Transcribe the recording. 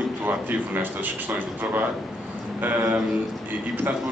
Muito ativo nestas questões do trabalho e, portanto,